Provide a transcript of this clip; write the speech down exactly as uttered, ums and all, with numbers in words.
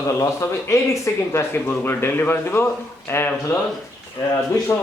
Loss হবে। এই রিক্সে কিন্তু আজকে গরুগুলো ডেলিভারি দিব। হলো দুইশো।